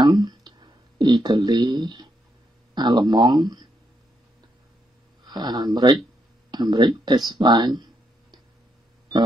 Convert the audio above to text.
អ៊ីតាលី អាល្លឺម៉ង់ អាមេរិក អេស្ប៉ាញ។